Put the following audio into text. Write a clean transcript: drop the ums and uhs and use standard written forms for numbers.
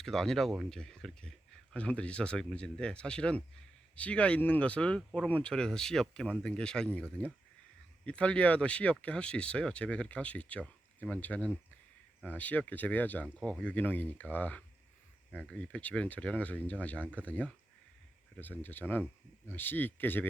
도 아니라고 이제 그렇게 하는 사람들이 있어서 문제인데, 사실은 씨가 있는 것을 호르몬 처리해서 씨 없게 만든 게 샤인이거든요. 이탈리아도 씨 없게 할 수 있어요. 재배 그렇게 할 수 있죠. 하지만 저는 씨 없게 재배하지 않고 유기농이니까 이 지베린 처리하는 것을 인정하지 않거든요. 그래서 이제 저는 씨 있게 재배.